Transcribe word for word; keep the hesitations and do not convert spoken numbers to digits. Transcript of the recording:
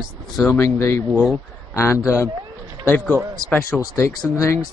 Filming the wool, and um, they've got special sticks and things.